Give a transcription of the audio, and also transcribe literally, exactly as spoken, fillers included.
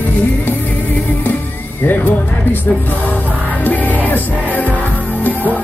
Εγώ να εμπιστευτώ πάλι εσένα.